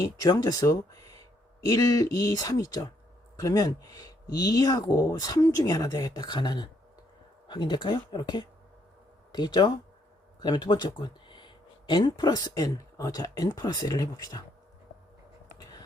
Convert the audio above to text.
주양자수 1, 2, 3 있죠. 그러면 2하고 3 중에 하나 되겠다. 가나는. 확인될까요? 이렇게 되겠죠? 그 다음에 두 번째 조건 n 플러스 n. 자, n 플러스 n을 해봅시다.